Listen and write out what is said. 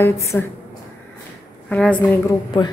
Разные группы.